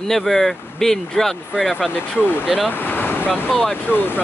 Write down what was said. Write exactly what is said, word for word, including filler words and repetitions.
Never been dragged further from the truth, you know, from our truth, from